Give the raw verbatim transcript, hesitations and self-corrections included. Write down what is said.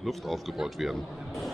Luft aufgebaut werden.